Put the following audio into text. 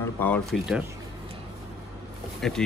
Power filter, এটি।